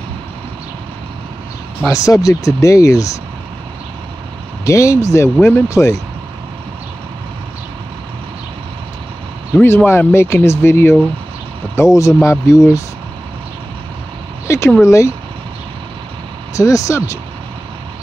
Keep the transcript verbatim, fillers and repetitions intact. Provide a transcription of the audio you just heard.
My subject today is games that women play. The reason why I'm making this video, for those of my viewers, it can relate to this subject.